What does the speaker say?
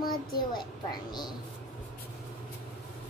Do it for me.